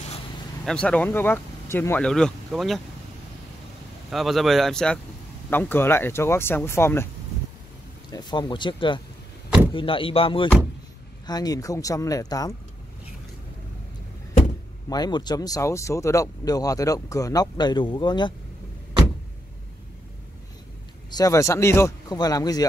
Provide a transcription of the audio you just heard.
Em sẽ đón các bác trên mọi nẻo đường các bác nhé. Và giờ bây giờ em sẽ đóng cửa lại để cho các bác xem cái form này. Form của chiếc Hyundai i30 2008, máy 1.6, số tự động, điều hòa tự động, cửa nóc đầy đủ các bác nhé. Xe về sẵn đi thôi, không phải làm cái gì ạ.